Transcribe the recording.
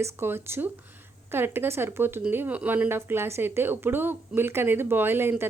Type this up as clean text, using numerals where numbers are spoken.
వేసుకోవచ్చు, కరెక్ట్గా సరిపోతుంది 1.5 గ్లాస్ అయితే. ఇప్పుడు మిల్క్ అనేది బాయిల్ అయిన తర్వాత.